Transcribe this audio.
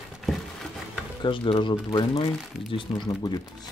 Каждый рожок двойной. Здесь нужно будет